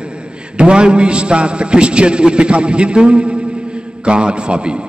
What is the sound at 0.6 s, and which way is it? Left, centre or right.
A man's voice, right.